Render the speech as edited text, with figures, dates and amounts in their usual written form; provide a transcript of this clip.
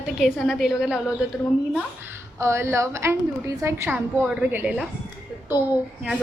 आता केसांना तेल वगैरे लावलं होतं, तर मग मी ना लव अँड ब्युटीचा एक शॅम्पू ऑर्डर केलेला, तो मी आज.